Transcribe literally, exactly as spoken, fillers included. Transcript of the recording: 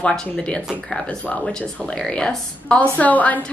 Watching the dancing crab as well, which is hilarious. Also on